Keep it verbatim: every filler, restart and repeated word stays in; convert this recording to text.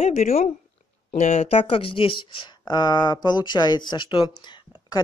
Берем, так как здесь а, получается, что